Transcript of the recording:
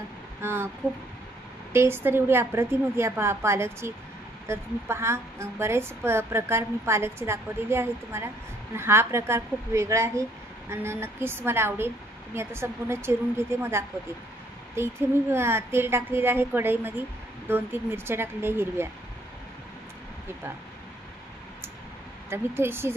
खूप टेस्ट तर एवढी अप्रतिम होती या पालकची. तर तुम्ही पहा, बरेच प्रकार मी पालकचे दाखवलेले आहे तुम्हाला, पण हा प्रकार खूप वेगळा आहे आणि नक्कीच तुम्हाला आवडेल. मी आता संपूर्ण चिरून घेते, मग दाखवते. तर इथे मी तेल टाकलेलं आहे कढईमध्ये, 2-3 मिरच्या टाकलेल्या हिरव्या. हे पहा, तर मी ते.